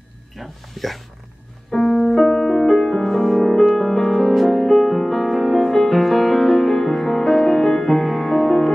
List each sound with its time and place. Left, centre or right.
0.4 s speech: centre
1.9 s music: left
2.1 s music: centre